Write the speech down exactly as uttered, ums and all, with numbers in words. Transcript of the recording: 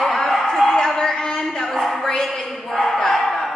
Up to the other end. That was great that you worked that though.